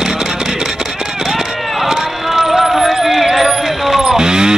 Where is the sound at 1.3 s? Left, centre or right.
Centre.